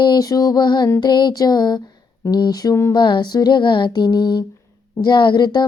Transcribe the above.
शुभहन्त्रे च निशुम्भासुरघातिनी. जागृतं.